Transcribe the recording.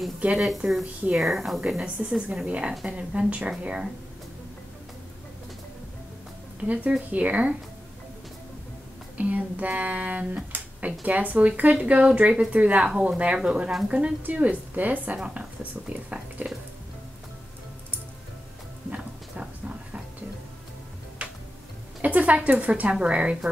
Get it through here. Oh goodness, this is going to be an adventure here. Get it through here. And then I guess, well, we could go drape it through that hole there, but what I'm going to do is this. I don't know if this will be effective. No, that was not effective. It's effective for temporary purposes.